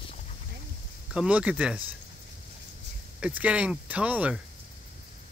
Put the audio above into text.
Come look at this. It's getting taller.